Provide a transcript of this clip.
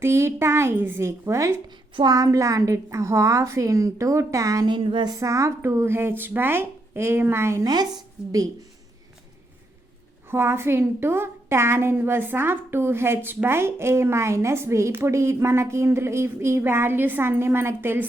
Theta is equal formula అండి, half into tan inverse of 2h by a minus b. Half into tan inverse of 2h by a minus b. ఇప్పుడు మనకి ఇందులో ఈ values అన్నీ మనకు తెలుసు.